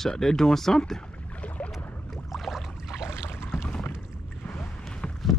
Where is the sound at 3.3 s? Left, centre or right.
Left.